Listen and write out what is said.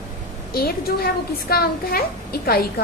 एक जो है वो किसका अंक है? इकाई का।